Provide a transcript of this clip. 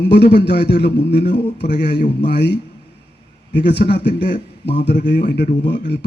9 പഞ്ചായത്തുകളും ഒന്നിനു പുറകെയായി ഒന്നായി വികസനത്തിന്റെ മാതൃകയും അതിന്റെ രൂപകൽപ്പന.